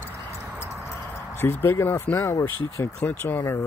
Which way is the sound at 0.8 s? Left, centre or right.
Left.